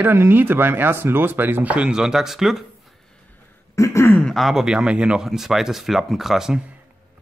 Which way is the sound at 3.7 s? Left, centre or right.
Left.